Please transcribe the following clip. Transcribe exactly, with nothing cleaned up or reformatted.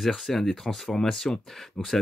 Exercer, hein, des transformations. Donc c'est